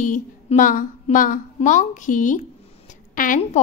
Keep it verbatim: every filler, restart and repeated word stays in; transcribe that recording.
M, M, monkey. N for